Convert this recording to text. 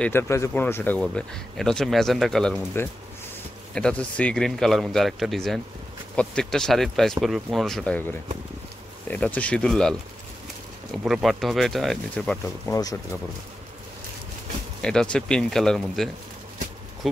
এটার প্রাইস 1500 টাকা পড়বে। এটা হচ্ছে ম্যাজেন্ডা কালারের মধ্যে, এটা হচ্ছে sea green colour মধ্যে আরেকটা ডিজাইন। প্রত্যেকটা শাড়ির প্রাইস পড়বে 1500 টাকা করে। এটা হচ্ছে সিঁদুর লাল, উপরে পাটটা হবে এটা, নিচের পাটটা হবে, 1500 টাকা পড়বে। এটা হচ্ছে পিঙ্ক কালারের মধ্যে, খুব।